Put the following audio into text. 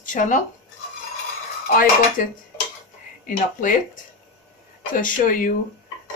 Channel. I got it in a plate to show you.